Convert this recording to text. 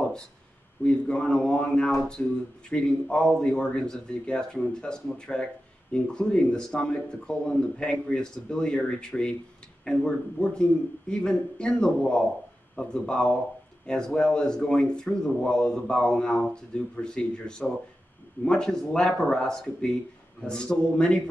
We've gone along now to treating all the organs of the gastrointestinal tract, including the stomach, the colon, the pancreas, the biliary tree, and we're working even in the wall of the bowel, as well as going through the wall of the bowel now to do procedures. So much as laparoscopy stole many